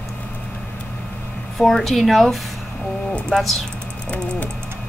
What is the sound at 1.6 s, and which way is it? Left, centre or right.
Speech, centre.